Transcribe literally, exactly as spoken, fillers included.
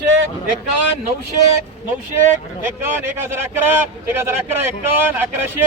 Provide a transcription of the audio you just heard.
एकावन्न, नऊशे, नऊशे एकावन्न, एक हजार अकरा, एक हजार अकरा, एकावन्न, अकराशे.